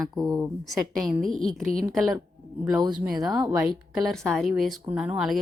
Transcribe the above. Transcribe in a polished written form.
నాకు సెట్ అయింది. ఈ green colour blouse మీద వైట్ కలర్ శారీ వేసుకున్నాను. అలాగే.